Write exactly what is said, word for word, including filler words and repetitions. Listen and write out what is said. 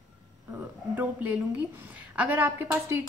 Drop ले लूँगी। अगर आपके पास टी।